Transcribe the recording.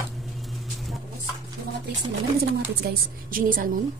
Tapos, yung mga treats nila, meron din silang mga treats guys. Genie Salmon.